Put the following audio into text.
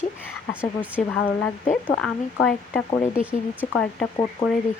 আশা করছি ভালো লাগবে। তো আমি কয়েকটা করে দেখিয়ে দিচ্ছি, কয়েকটা কোট করে দেখিয়ে।